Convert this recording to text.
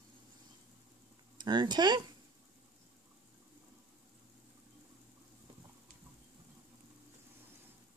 Okay.